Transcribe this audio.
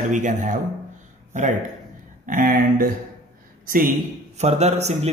We can have, right? And see, further.